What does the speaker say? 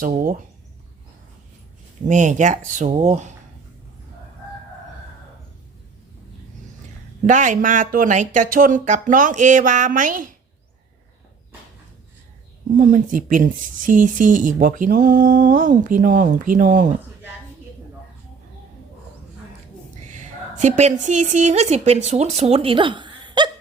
โส แม่ยะโส ได้มาตัวไหนจะชนกับน้องเอวาไหม มันสิเป็นซีซีอีกบ่พี่น้อง พี่น้อง พี่น้อง สิเป็นซีซีหรือสิเป็น00อีกแล้ว